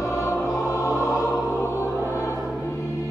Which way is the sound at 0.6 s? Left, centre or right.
Left.